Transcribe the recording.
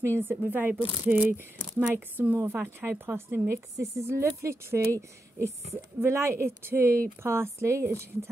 Means that we're able to make some more of our cow parsley mix. This is a lovely treat. It's related to parsley, as you can tell.